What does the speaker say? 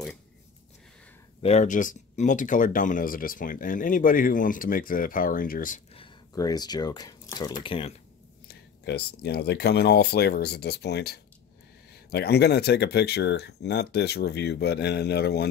They are just multicolored dominoes at this point, and anybody who wants to make the Power Rangers Grays joke totally can. Because, you know, they come in all flavors at this point. Like, I'm going to take a picture, not this review, but in another one.